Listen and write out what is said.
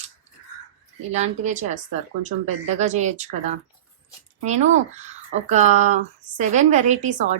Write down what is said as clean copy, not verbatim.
ఇలాంటివే చేస్తారు, కొంచెం పెద్దగా చేయొచ్చు కదా. నేను ఒక 7 వెరైటీస్ ఆర్డర్.